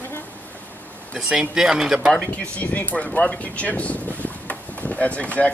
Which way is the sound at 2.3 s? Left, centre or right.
Centre.